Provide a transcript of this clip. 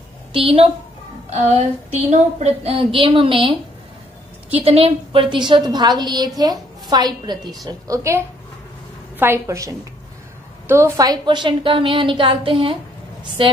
तीनों गेम में कितने प्रतिशत भाग लिए थे? 5%। ओके, 5%। तो 5% का हम यहाँ निकालते हैं।